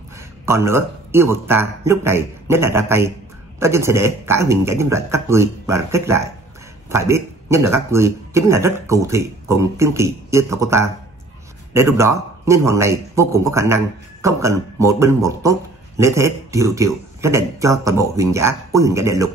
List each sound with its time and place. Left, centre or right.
0.5 s a man's voice: centre